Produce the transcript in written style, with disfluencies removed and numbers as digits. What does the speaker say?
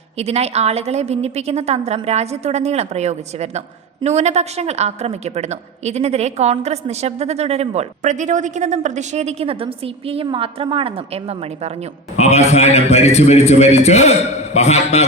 ഇതിനായി ആളുകളെ ഭിന്നിപ്പിക്കുന്ന തന്ത്രം രാജ്യത്തുടനീളം പ്രയോഗിച്ചു വരുന്നു. ന്യൂനപക്ഷങ്ങൾ ആക്രമിക്കപ്പെടുന്നു. ഇതിനെതിരെ കോൺഗ്രസ് നിശബ്ദത തുടരുമ്പോൾ പ്രതിരോധിക്കുന്നതും പ്രതിഷേധിക്കുന്നതും സിപിഐഎം മാത്രമാണെന്നും എം.എം. മണി പറഞ്ഞു. അവസാനം ഭരിച്ചു ഭരിച്ചു ഭരിച്ച് മഹാത്മാ.